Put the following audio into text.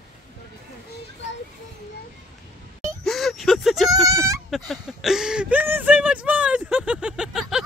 You're such a... This is so much fun!